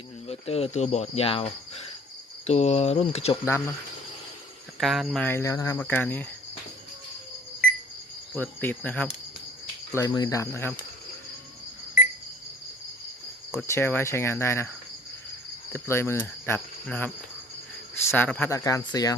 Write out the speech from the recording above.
อินเวอร์เตอร์ตัวบอร์ดยาว ตัวรุ่นกระจกดำนะ อาการมาอีกแล้วนะครับ อาการนี้ เปิดติดนะครับ ปล่อยมือดับนะครับ กดแช่ไว้ใช้งานได้นะ แต่ปล่อยมือดับนะครับ สารพัดอาการเสีย